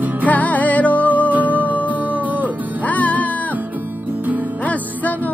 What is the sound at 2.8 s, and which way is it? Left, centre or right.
Music, left.